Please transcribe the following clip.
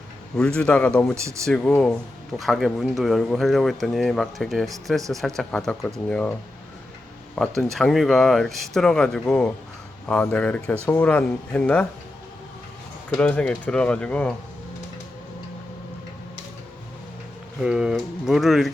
물 주다가 너무 지치고 또 가게 문도 열고 하려고 했더니 막 되게 스트레스 살짝 받았거든요. 왔더니 장미가 이렇게 시들어가지고 아, 내가 이렇게 소홀한 했나? 그런 생각이 들어가지고 그 물을 이렇게.